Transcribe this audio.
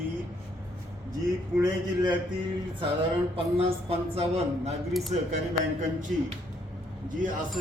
जी पुणे जिल्ह्यातील साधारण 50-55 नागरी सहकारी बँकांची जी.